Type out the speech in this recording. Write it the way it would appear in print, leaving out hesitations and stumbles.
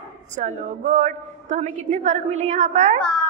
चलो गुड। तो हमें कितने फ़र्क मिले यहाँ पर?